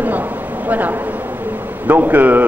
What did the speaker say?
Voilà. Donc,